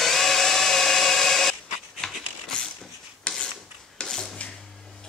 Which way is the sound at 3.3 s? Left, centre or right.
Left.